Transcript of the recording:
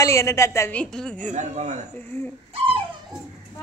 என்னடா தவிட்டு இருக்கு.